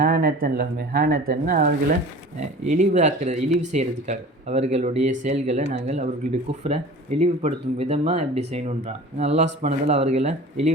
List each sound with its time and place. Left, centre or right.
0.0 s speech: right